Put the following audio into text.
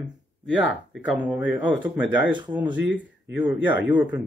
Ja, ik kan nog wel weer. Oh, hij heeft ook medailles gewonnen, zie ik. European.